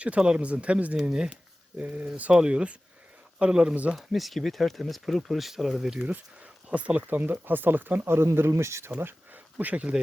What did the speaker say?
Çıtalarımızın temizliğini sağlıyoruz. Arılarımıza mis gibi tertemiz pırıl pırıl çıtaları veriyoruz. Hastalıktan arındırılmış çıtalar. Bu şekilde.